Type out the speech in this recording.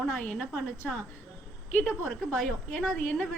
என்ன பண்ணுச்சான், கிட்ட போறதுக்கு பயம். ஏன்னா அது என்ன